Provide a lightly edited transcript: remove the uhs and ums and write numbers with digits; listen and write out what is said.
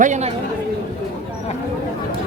ভাই।